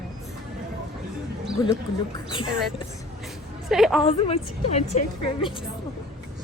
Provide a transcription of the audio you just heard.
Guluk guluk. Evet. Şey, ağzım açıkken çekmemek.